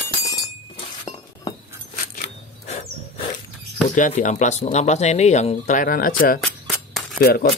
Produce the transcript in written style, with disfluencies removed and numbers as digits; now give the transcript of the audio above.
Kemudian diamplas. Ngamplasnya ini yang terakhiran aja, biar